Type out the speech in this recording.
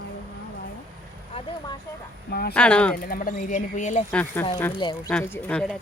ആണോ? നമ്മുടെ നീരിയാനി പോയല്ലേ? അല്ലേ ഉഷയുടെ.